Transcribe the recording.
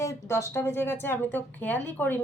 10টা বেজে গেছে, আমি তো খেয়ালই করিনি।